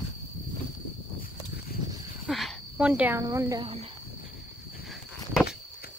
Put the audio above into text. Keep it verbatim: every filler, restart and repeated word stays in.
One down, one down.